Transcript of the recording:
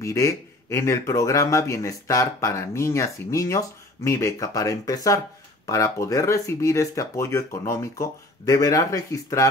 En el programa Bienestar para Niñas y Niños, Mi Beca para Empezar. Para poder recibir este apoyo económico, deberás registrar.